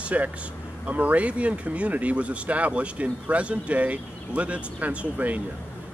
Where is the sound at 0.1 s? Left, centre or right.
Right.